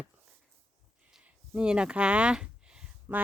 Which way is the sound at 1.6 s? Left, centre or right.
Centre.